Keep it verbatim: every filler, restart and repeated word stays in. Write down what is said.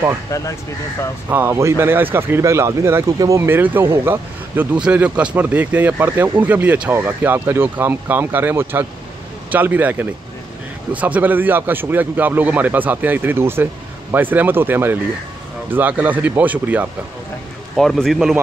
पहला एक्सपीरियंस था। हाँ, वही मैंने कहा इसका फीडबैक लाजमी देना, क्योंकि वो मेरे लिए तो होगा, जो दूसरे जो कस्टमर देखते हैं या पढ़ते हैं उनके लिए अच्छा होगा कि आपका जो काम काम कर रहे हैं वो अच्छा चल भी रहा है कि नहीं। तो सबसे पहले तो जी आपका शुक्रिया, क्योंकि आप लोग हमारे पास आते हैं इतनी दूर से, बाइस रहमत होते हैं हमारे लिए। जज़ाकल्लाह सर जी, बहुत शुक्रिया आपका। और मज़ीद मालूमात।